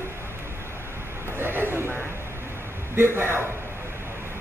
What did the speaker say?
Tiếp theo.